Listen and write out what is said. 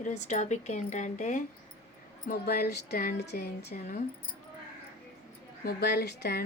ఈరోజు టాపిక్ ఏంటంటే mobile stand చేయించాను. Mobile stand.